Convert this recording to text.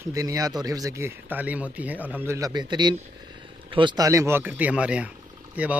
दीनियात और हिफ्ज़ की तालीम होती है। अल्हम्दुलिल्लाह बेहतरीन ठोस तालीम हुआ करती है हमारे यहाँ। ये।